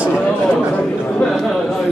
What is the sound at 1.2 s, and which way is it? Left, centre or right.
Speech, centre.